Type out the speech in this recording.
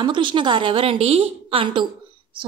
రామకృష్ణ గారెవరండి అంటూ.